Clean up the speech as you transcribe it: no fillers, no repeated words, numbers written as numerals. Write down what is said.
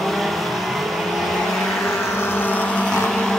(no speech)